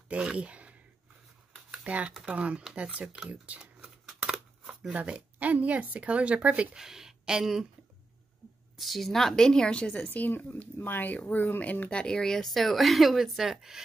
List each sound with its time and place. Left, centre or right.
0.1 s speech: right
1.7 s computer keyboard: right
2.2 s a woman's voice: right
5.4 s a woman's voice: right
6.7 s speech: centre
8.7 s a woman's voice: centre
10.0 s speech: left
12.0 s speech: centre